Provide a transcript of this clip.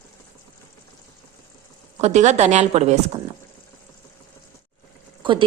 కొద్దిగా ధనియాల పొడి వేసుకుందాం. కొద్దిగా.